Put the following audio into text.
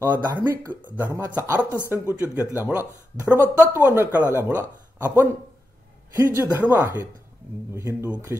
धार्मिक धर्माचा अर्थ संकुचित घेतल्यामुळं, धर्मतत्व न कळाल्यामुळं आपण ही जी धर्म आहेत, हिंदू, ख्रिश्चन.